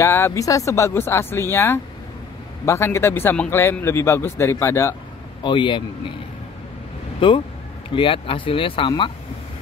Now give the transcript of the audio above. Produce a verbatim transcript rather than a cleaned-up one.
Ya bisa sebagus aslinya, bahkan kita bisa mengklaim lebih bagus daripada O E M nih. Tuh, lihat hasilnya sama.